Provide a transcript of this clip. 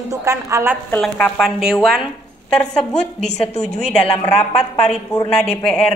Pembentukan alat kelengkapan Dewan tersebut disetujui dalam rapat paripurna DPR.